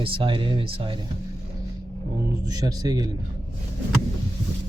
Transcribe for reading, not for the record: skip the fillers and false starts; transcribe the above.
Vesaire vesaire. Yolunuz düşerse gelin.